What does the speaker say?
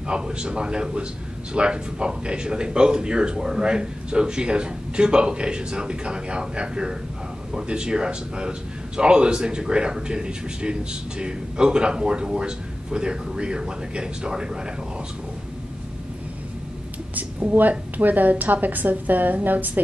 Published. So my note was selected for publication. I think both of yours were, right? So she has two publications that'll be coming out after, or this year, I suppose. So all of those things are great opportunities for students to open up more doors for their career when they're getting started right out of law school. What were the topics of the notes that